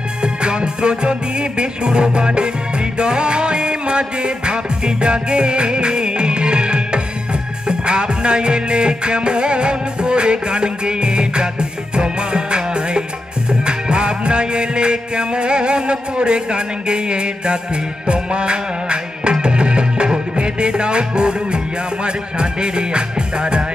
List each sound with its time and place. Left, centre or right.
0.2 s music: right